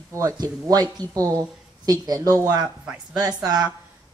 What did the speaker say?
People are killing white people, think they're lower, vice versa.